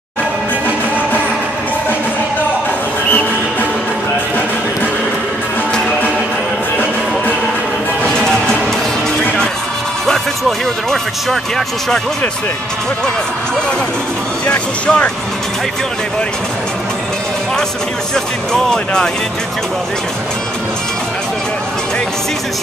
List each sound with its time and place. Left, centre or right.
8.0 s music: centre
10.9 s speech: centre
14.5 s speech: left
18.1 s speech: centre